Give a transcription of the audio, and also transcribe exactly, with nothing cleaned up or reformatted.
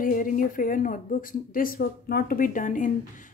Here in your fair notebooks, this work not to be done in.